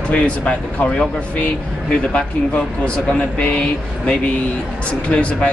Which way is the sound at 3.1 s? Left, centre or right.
Left.